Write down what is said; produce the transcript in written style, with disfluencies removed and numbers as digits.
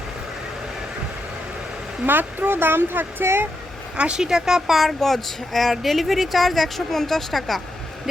মাত্র দাম থাকছে 80 টাকা পার গজ, আর ডেলিভারি চার্জ 150 টাকা।